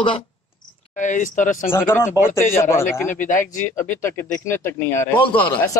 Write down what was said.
होगा। इस तरह संक्रमित बढ़ते जा रहा है, लेकिन विधायक जी अभी तक देखने तक नहीं आ रहे। कौन कह रहा है? ऐसा।